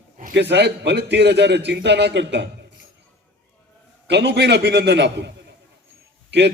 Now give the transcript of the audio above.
કે સાહેબ, ભલે 13,000, ચિંતા ના કરતા. કનુભાઈને અભિનંદન આપું કે.